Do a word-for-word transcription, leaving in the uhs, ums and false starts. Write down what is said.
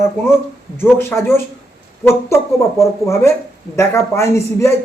কোনো যোগ সাজস প্রত্যক্ষ বা পরোক্ষভাবে দেখা পায়নি সিবিআই।